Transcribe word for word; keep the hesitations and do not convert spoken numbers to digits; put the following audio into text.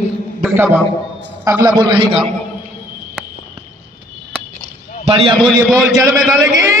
अगला बॉल रहेगा, बढ़िया बॉल, ये बॉल जड़ में डालेगी।